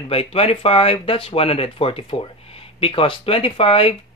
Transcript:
By 25, that's 144. Because 25